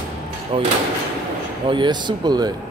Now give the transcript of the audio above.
Oh yeah. Oh yeah, it's super lit.